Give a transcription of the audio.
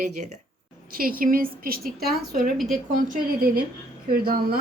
Derecede. Kekimiz piştikten sonra bir de kontrol edelim kürdanla.